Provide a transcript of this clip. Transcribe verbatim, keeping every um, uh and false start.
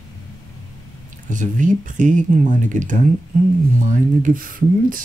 Also wie prägen meine Gedanken meine Gefühls-